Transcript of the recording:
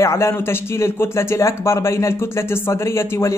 إعلان تشكيل الكتلة الأكبر بين الكتلة الصدرية.